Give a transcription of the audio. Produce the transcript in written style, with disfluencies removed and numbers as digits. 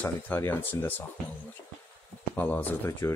Sanitariyanın içində saxlanılır. Hal-hazırda.